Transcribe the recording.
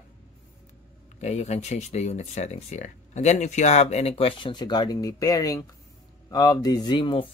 Okay, you can change the unit settings here. Again, if you have any questions regarding the pairing of the Zimo